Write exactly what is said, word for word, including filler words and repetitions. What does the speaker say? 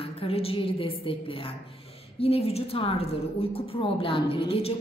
Karaciğeri destekleyen, yine vücut ağrıları, uyku problemleri, gece